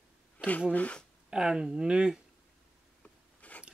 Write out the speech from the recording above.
Toevoegen en nu.